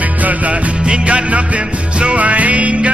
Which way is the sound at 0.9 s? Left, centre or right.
Right.